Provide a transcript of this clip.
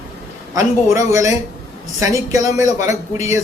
அன்பு உறவுகளே, சனிக்கிழமையில வரக்கூடிய